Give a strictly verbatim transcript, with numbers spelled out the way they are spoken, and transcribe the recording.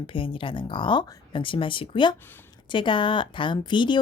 표현이라는 거 명심하시고요. 제가 다음 비디오.